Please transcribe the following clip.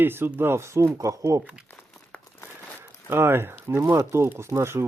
Сюда, в сумку, хоп. Ай, нема толку з нашої.